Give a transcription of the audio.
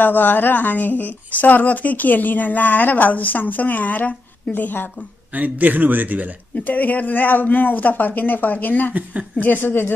गएर अनि सर्बतकै के लिन लाएर भाउजू सँगसँगै आएर देखाएको। अनि देख्नुभयो त्यति बेला? त्यतिखेर अब म उता फर्किँदै फर्किन्न, जेसुकै।